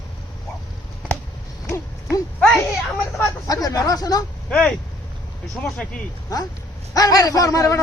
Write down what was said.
এই আমার তো আচ্ছা মেরো আছে না? এই সমস্যা কি? হ্যাঁ, আরে সর মারে।